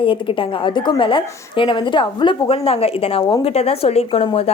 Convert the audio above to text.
ஏற்றுக்கிட்டாங்க. அதுக்கும் மேலே என்னை வந்துட்டு அவ்வளோ புகழ்ந்தாங்க. இதை நான் உங்ககிட்ட தான் சொல்லியிருக்கணும். மொதல்.